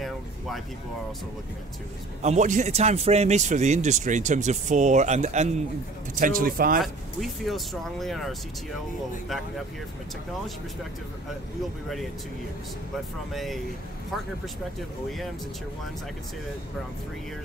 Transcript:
Why people are also looking at 2 as well. And what do you think the time frame is for the industry in terms of 4 and potentially 5? We feel strongly, and our CTO will back me up here, from a technology perspective, we will be ready at 2 years. But from a partner perspective, OEMs and tier ones, I could say that around 3 years.